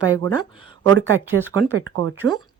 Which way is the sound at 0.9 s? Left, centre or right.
Right.